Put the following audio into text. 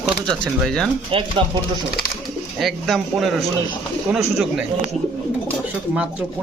কত চাচ্ছেন ভাইজান? একদম 1500। একদম 1500, কোনো সুযোগ নেই। কোনো সুযোগ নেই। দর্শক, মাত্র।